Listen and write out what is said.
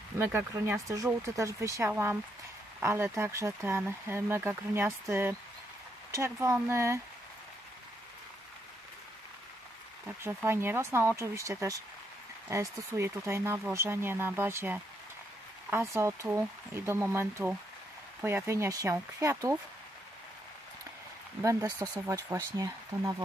Mega groniasty żółty też wysiałam, ale także ten mega groniasty czerwony. Także fajnie rosną. Oczywiście też stosuję tutaj nawożenie na bazie azotu i do momentu pojawienia się kwiatów będę stosować właśnie to nawożenie.